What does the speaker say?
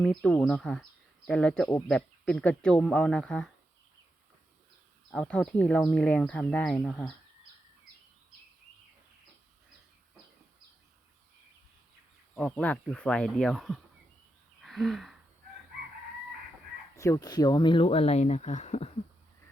มีตู้เนาะค่ะ แต่เราจะอบแบบเป็นกระโจมเอานะคะ เอาเท่าที่เรามีแรงทำได้นะคะ ออกรากอยู่ฝ่ายเดียว เขียวๆไม่รู้อะไรนะคะ